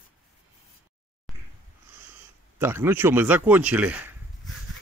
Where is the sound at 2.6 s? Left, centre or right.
Centre.